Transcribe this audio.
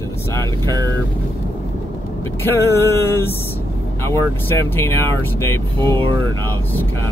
To the side of the curb because I worked 17 hours the day before and I was kind